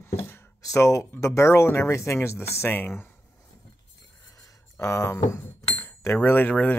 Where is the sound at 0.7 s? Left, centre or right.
Left.